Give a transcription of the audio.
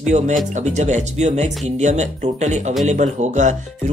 HBO Max, अभी जब HBO Max India में टोटली अवेलेबल होगा फिर।